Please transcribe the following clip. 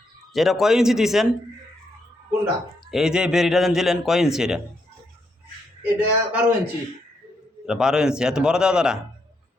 এটা কয় ইঞ্চি দিয়েছেন? কোনটা? এই যে বেরিটা যেন দিলেন, কয় ইঞ্চি এটা? এটা 12 ইঞ্চি। এটা 12 ইঞ্চি, এত বড় দেওয়া দাঁড়া।